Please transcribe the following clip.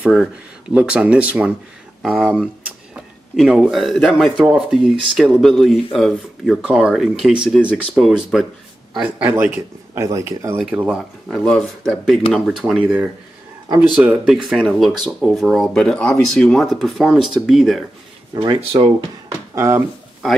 For looks on this one. You know, that might throw off the scalability of your car in case it is exposed, but I like it. I like it. I like it a lot. I love that big number 20 there. I'm just a big fan of looks overall, but obviously you want the performance to be there. All right, so I